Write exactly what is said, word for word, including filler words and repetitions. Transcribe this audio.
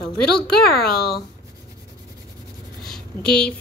The little girl gave